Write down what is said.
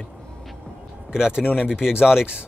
Good afternoon, MVP Exotics.